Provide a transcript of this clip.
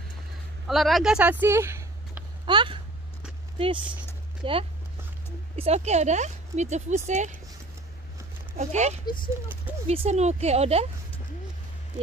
Olahraga, Schatzi. Ah? This, ya. Ist okay, oder? Mit der Füße. Okay? Ja, bisschen okay. Bisschen okay, oder?